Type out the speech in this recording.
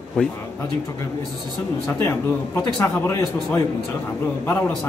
Darjeeling truck driver association साथै हाम्रो प्रत्येक शाखाबाट यसमा सहयोग हुन्छ। हाम्रो 12वटा।